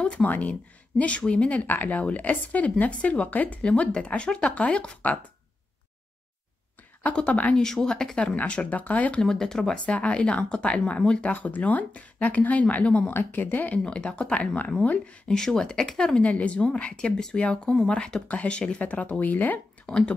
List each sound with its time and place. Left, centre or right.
0.2 s speech: left
1.7 s speech: left
7.2 s speech: left
7.5 s speech: centre
8.5 s speech: left
9.2 s speech: centre
9.8 s speech: left
11.3 s speech: left
13.1 s speech: left
13.8 s speech: centre
15.2 s speech: centre
16.2 s speech: left
19.9 s speech: centre